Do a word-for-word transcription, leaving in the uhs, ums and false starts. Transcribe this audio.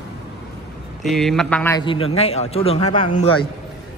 Thì mặt bằng này thì được ngay ở chỗ đường hai mươi ba tháng mười.